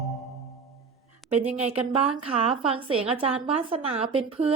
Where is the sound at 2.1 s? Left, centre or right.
Right.